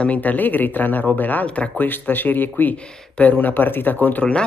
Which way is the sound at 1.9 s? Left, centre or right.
Left.